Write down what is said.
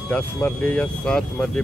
10 मरले या 7 मरले।